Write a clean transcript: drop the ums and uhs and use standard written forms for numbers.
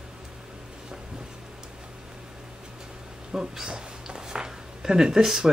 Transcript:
Oops. Pin it this way.